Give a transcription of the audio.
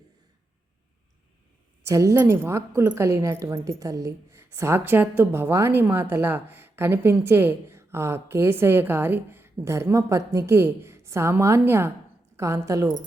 చల్లని వాక్కులు కలిగినటువంటి తల్లి, సాక్షాత్తు భవానీ మాతలా కనిపించే ఆ కేశయ్య గారి ధర్మపత్నికి సామాన్య కాంతలు.